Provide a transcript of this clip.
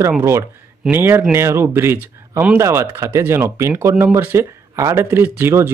Road, near Nehru Bridge, Ahmedabad ખાતે, જેનો pin code number છે 3800.